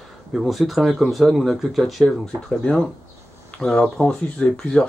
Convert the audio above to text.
Mais bon, c'est très bien comme ça, nous on n'a que 4 chefs, donc c'est très bien. Après ensuite, vous avez plusieurs